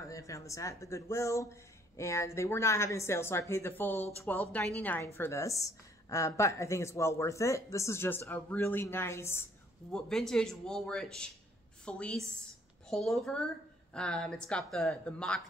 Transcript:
I found this at the Goodwill, and they were not having a sale, so I paid the full $12.99 for this, but I think it's well worth it. This is just a really nice vintage Woolrich fleece pullover. It's got the mock